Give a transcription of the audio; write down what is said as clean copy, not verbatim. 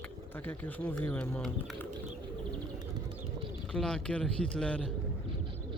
Tak jak już mówiłem, o. Klakier Hitler.